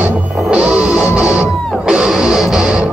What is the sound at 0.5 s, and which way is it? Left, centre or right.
Music, right.